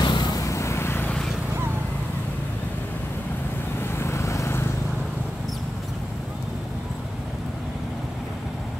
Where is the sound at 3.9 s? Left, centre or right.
Left.